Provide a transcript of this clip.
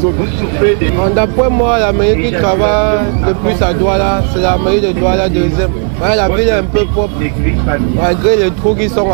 D'après moi, la mairie qui travaille le plus à Douala, c'est la mairie de Douala deuxième. La ville est un peu propre, malgré les trous qui sont.